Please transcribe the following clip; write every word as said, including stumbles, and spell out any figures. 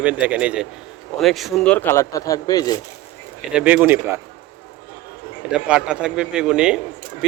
দেখেন, এই যে অনেক সুন্দর কালারটা থাকবে। এই যে এটা বেগুনি পাড়, এটা পাড়টা থাকবে বেগুনি।